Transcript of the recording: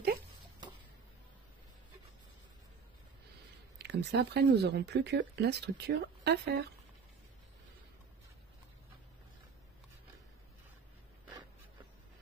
Comme ça, après, nous n'aurons plus que la structure à faire.